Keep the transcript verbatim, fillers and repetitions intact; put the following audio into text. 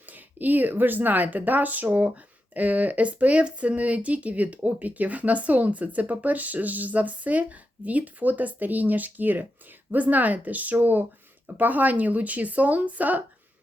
І ви ж знаєте, да, що S P F це не тільки від опіків на сонце, це, по-перше за все, від фотостаріння шкіри. Ви знаєте, що погані лучі сонця.